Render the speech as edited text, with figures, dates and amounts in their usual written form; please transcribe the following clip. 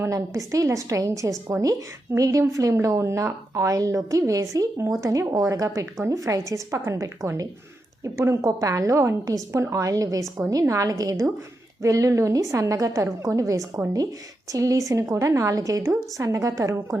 అనిపిస్తే ఇలా స్ట్రెయిన్ చేసుకొని మీడియం ఫ్లేమ్లో ఉన్న ఆయిల్లోకి వేసి మూతని ఓరగా పెట్టుకొని ఫ్రై చేసి పక్కన పెట్టుకోండి. ఇప్పుడు ఇంకో ప్యాన్లో 1 టీ స్పూన్ ఆయిల్ని వేసుకొని 4-5 వెల్లుల్లిని సన్నగా తరుముకొని వేసుకోండి. చిల్లీస్ని కూడా 4-5 సన్నగా తరుముకుని.